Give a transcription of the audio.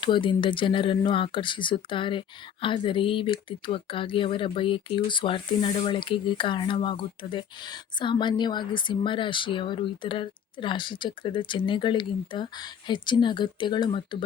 ವ್ಯಕ್ತಿತ್ವದಿಂದ ಜನರನ್ನು ಆಕರ್ಷಿಸುತ್ತಾರೆ. ಆದರೆ ಈ ವ್ಯಕ್ತಿತ್ವಕ್ಕಾಗಿ ಅವರ ಬಯಕೆಯು ಸ್ವಾರ್ಥಿ ನಡವಳಿಕೆಗೆ ಕಾರಣವಾಗುತ್ತದೆ. ಸಾಮಾನ್ಯವಾಗಿ ಸಿಂಹ ರಾಶಿಯವರು ಇತರ ರಾಶಿಚಕ್ರದ ಚಿಹ್ನೆಗಳಿಗಿಂತ ಹೆಚ್ಚಿನ ಅಗತ್ಯಗಳು ಮತ್ತು.